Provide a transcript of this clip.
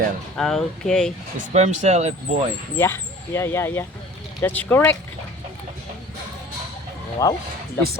Okay. Sperm cell if boy. Yeah. That's correct. Wow.